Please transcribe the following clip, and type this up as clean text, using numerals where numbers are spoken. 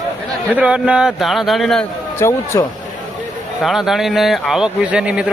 મિત્રો, આજના ધાણા ધાણીના 1400 ધાણા ધાણીની આવક વિશેની મિત્રો.